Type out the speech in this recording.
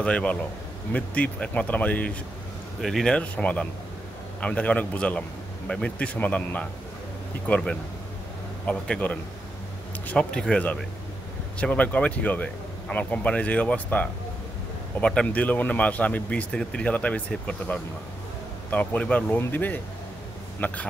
যাই ভালো, মৃত্যু একমাত্র আমার এই ঋণের সমাধান। আমি তাকে অনেক বুঝালাম, ভাই মৃত্যুর সমাধান না, কি করবেন, অপেক্ষা করেন, সব ঠিক হয়ে যাবে। সে ভাই কবে ঠিক হবে? আমার কোম্পানির যে অবস্থা, ওভারটাইম দিলেও মনে মাসে আমি 20 থেকে 30 হাজার টাকা সেভ করতে পারবো না। তো আমার পরিবার লোন দিবে না।